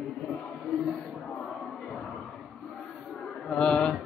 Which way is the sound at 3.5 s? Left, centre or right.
Centre.